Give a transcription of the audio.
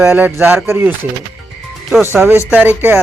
Alert જાહેર કર્યું છે. તો 26 તારીખે.